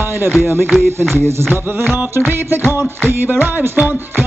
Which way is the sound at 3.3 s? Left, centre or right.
Right.